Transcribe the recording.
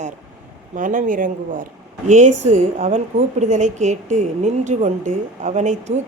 மனம் இரங்குவார். இயேசு அவன் கூப்பிடுதலைக் கேட்டு நின்று கொண்டு அவனைத்.